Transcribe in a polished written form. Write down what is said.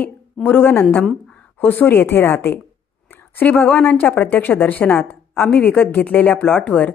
मुरुगनंदम, होसूर येथे राहते. श्री भगवानांच्या प्रत्यक्ष दर्शनात आम्ही विकत घेतलेल्या प्लॉटवर.